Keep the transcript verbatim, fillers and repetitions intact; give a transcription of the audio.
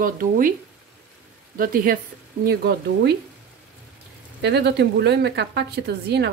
Gotë ujë, do t'i hedh një gotë ujë, edhe do t'i mbuloj me kapak që të ziejnë.